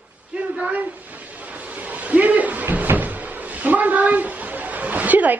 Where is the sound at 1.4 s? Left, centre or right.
Right.